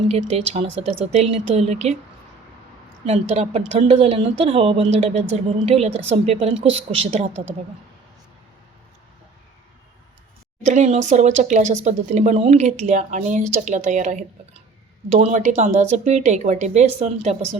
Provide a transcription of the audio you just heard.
घेते. छान असं त्याचं तेल नितळलं की नंतर आपण थंड झाल्यानंतर हवाबंद डब्यात जर भरून ठेवल्या तर संपेपर्यंत खुसखुशीत राहतात बघा. मैत्रिणींनो, सर्व चकल्या अशाच पद्धतीने बनवून घेतल्या आणि ह्या चकल्या तयार आहेत बघा. 2 वाटी तांदळाचं पीठ, 1 वाटी बेसन, त्यापासून.